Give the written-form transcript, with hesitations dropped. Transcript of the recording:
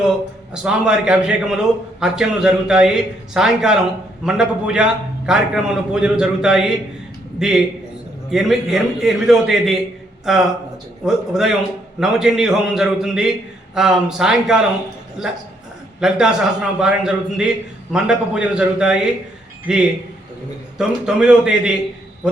స్వామివారికి అభిషేకములు, అర్చనలు జరుగుతాయి. సాయంకాలం మండప పూజ కార్యక్రమంలో పూజలు జరుగుతాయి. 8వ తేదీ ఉదయం నవచండీ హోమం జరుగుతుంది. సాయంకాలం లలితా సహస్రనామ పారాయణ జరుగుతుంది. మండప పూజలు జరుగుతాయి. 9వ తేదీ.